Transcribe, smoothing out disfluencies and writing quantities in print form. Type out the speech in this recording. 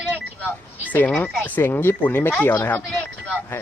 เสียงญี่ปุ่นนี่ไม่เกี่ยวนะครับ